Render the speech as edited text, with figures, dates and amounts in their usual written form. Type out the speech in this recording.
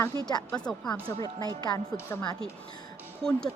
ที่จะประสบความสำเร็จในการฝึกสมาธิ คุณจะ